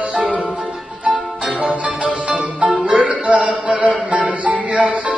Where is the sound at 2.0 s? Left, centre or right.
Right.